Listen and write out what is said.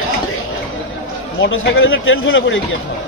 Motor cycle এনে টেনশনে পড়ে গিয়েছে।